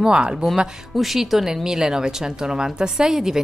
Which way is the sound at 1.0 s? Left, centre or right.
Centre.